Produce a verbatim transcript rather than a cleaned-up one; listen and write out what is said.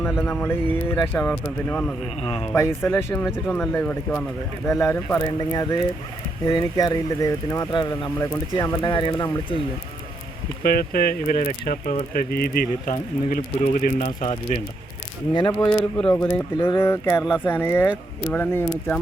നമ്മൾ ഈ രക്ഷാപ്രവർത്തനത്തിന് വന്നത്. പൈസ ലക്ഷ്യം വെച്ചിട്ടൊന്നല്ല ഇവിടേക്ക് വന്നത്. അതെല്ലാവരും പറയണ്ടെങ്കിൽ അത് എനിക്കറിയില്ല, ദൈവത്തിന് മാത്രമേ അറിയില്ല. നമ്മളെ കൊണ്ട് ചെയ്യാൻ പറ്റുന്ന കാര്യങ്ങൾ നമ്മൾ ചെയ്യും. ഇപ്പോഴത്തെ ഇവരെ രക്ഷാപ്രവർത്തന രീതിയിൽ എന്തെങ്കിലും പുരോഗതി ഉണ്ടാകാൻ സാധ്യതയുണ്ടോ? ഇങ്ങനെ പോയ ഒരു പുരോഗതിയിലൊരു കേരള സേനയെ ഇവിടെ നിയമിച്ചാൽ.